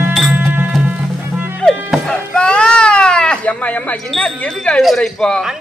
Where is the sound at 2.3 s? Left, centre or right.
Centre.